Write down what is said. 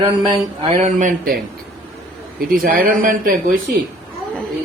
Iron Man tank. It is Iron Man tank, Oishi.